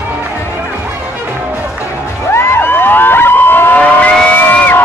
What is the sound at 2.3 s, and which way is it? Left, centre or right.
Vehicle, left.